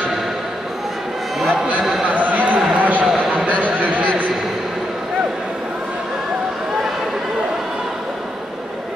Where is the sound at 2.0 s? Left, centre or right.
Right.